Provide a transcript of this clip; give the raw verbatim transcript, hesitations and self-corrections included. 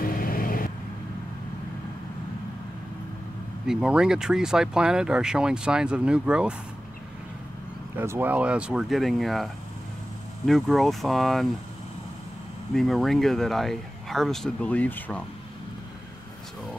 The moringa trees I planted are showing signs of new growth, as well as we're getting uh, new growth on the moringa that I harvested the leaves from. So